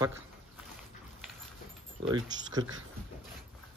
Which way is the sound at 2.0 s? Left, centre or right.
Centre.